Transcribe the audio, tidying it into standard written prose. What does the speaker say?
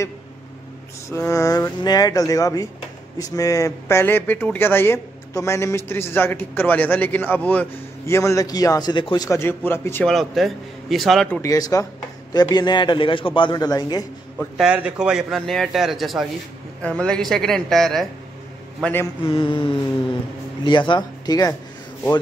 नया डल देगा अभी इसमें। पहले भी टूट गया था ये, तो मैंने मिस्त्री से जाके ठीक करवा लिया था, लेकिन अब ये मतलब कि यहाँ से देखो इसका जो पूरा पीछे वाला होता है ये सारा टूट गया इसका, तो अभी ये नया डलेगा, इसको बाद में डलाएंगे। और टायर देखो भाई अपना नया टायर है, जैसा कि मतलब कि second hand tyre है, मैंने लिया था, ठीक है। और।